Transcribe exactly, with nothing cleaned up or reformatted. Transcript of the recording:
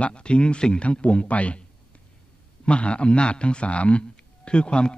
ละทิ้งสิ่งทั้งปวงไป มหาอำนาจทั้งสามคือความ